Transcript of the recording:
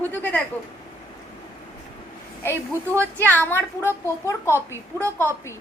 ভুতুকে দেখো, এই ভুতু হচ্ছে আমার পুরো পোপোর কপি, পুরো কপি।